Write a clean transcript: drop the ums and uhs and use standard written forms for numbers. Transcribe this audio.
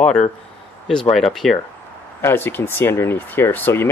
Water is right up here, as you can see underneath here. So you